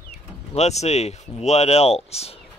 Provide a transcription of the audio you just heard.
Let's see, what else?